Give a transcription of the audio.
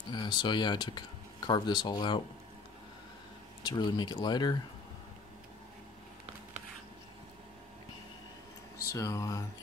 So yeah, I carved this all out to really make it lighter. So.